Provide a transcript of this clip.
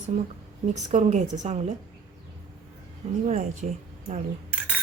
असं मग मिक्स करून घ्यायचं चांगलं आणि वळायचे लाडू.